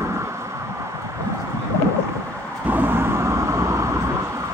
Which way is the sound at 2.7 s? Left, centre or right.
Right.